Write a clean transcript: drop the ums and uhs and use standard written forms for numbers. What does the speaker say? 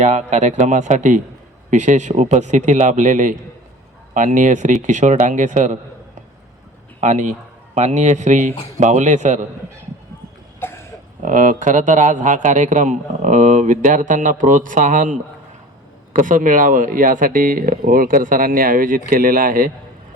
या कार्यक्रमासाठी विशेष उपस्थिती लाभलेले माननीय श्री किशोर डांगे सर आणि माननीय श्री बावले सर. खरं तर आज हा कार्यक्रम विद्यार्थ्यांना प्रोत्साहन कसं मिळावं यासाठी होळकर सरांनी आयोजित केलेला आहे.